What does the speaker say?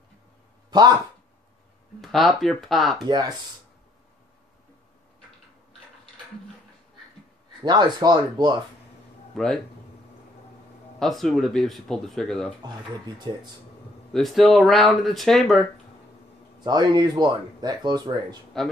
Pop! Pop your pop. Yes. Now he's calling your bluff. Right? How sweet would it be if she pulled the trigger, though? Oh, that'd be tits. There's still a round in the chamber. So all you need is one. That close range.